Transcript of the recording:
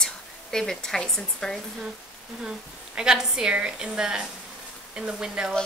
They've been tight since birth. I got to see her in the window.